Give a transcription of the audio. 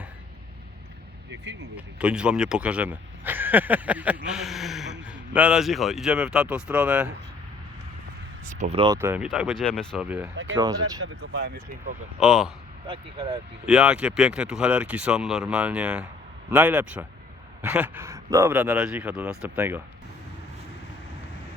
Jak film obejrzyj. To nic wam nie pokażemy. Na razie, idziemy w tamtą stronę. Z powrotem i tak będziemy sobie krążyć. Wykopałem, jeszcze im pokaż. O, Takie helerki. Jakie piękne tu helerki są normalnie. Najlepsze. Dobra, na razie, do następnego.